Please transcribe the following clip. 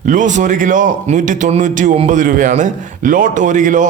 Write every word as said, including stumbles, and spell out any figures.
Loose ഒരു kilo നൂറ്റി തൊണ്ണൂറ്റി ഒമ്പത് രൂപയാണ്. ലോട്ട് ഒരു കിലോ.